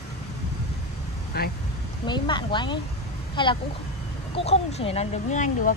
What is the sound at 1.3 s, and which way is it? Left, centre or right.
Speech, left.